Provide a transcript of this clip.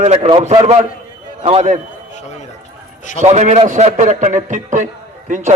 এলাকার অবজারভার আমাদের শবে মিরাজ সাহেবদের একটা নেতৃত্বে 3-4।